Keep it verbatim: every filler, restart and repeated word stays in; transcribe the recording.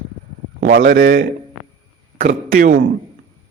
വളരെ കൃത്യവും.